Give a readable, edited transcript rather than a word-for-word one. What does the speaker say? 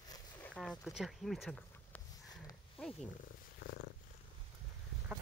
かくちゃん、姫ちゃんが。ね、姫。